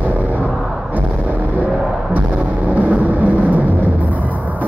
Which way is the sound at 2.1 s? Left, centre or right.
Right.